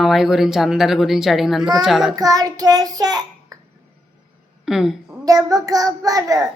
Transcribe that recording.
మావయ్య గురించి అందరి గురించి అడిగినందుకు చాలా. కాల్ చేసే దెబ్బ కాపాడు.